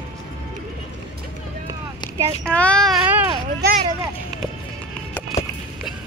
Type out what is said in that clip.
क्या? उधर उधर।